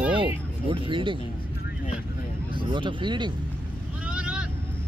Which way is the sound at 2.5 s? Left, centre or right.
Right.